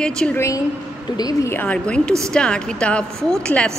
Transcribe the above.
Dear children, today we are going to start with our fourth lesson.